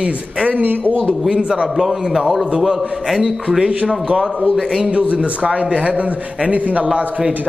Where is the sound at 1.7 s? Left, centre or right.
Centre.